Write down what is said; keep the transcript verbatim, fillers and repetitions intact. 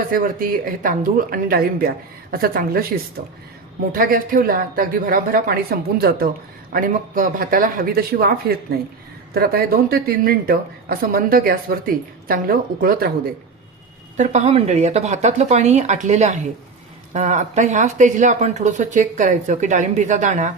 गॅसेवरती हे तांदूळ आणि डाळिंब्या असं चांगलं शिजतं. मोठा गॅस ठेवला तर अगदी भराभरा पाणी संपून जातं आणि मग भाताला हवी तशी वाफ येत नाही. तर आता हे दोन ते तीन मिनटं असं मंद गॅसवरती चांगलं उकळत राहू दे. तर पहा मंडळी, आता भातातलं पाणी आटलेलं आहे. आत्ता ह्या स्टेजला आपण थोडंसं चेक करायचं की डाळिंबीचा दाणा.